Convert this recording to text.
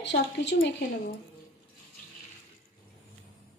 সব কিছু মেখে নেব।